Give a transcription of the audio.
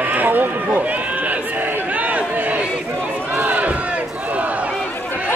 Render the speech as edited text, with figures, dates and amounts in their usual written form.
Oh, walk the ball.